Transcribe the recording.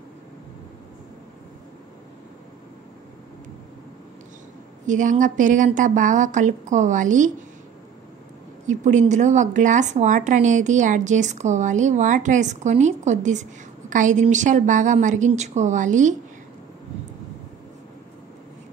ఈ విధంగా పెరుగంతా బాగా కలుపుకోవాలి. ఇప్పుడు ఇందులో ఒక గ్లాస్ వాటర్ అనేది యాడ్ చేసుకోవాలి. వాటర్ వేసుకొని ఒక 5 నిమిషాలు బాగా మరిగించుకోవాలి.